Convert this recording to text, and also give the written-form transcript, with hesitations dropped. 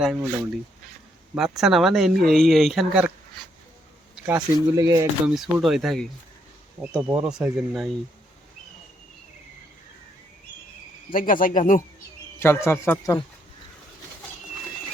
মোটামুটি বাচ্চা না, মানে এইখানকার কাসিমগুলো একদমই ছোট হয়ে থাকে, অত বড় সাইজের নাই। জায়গা জায়গা নু। চল চল চল চল।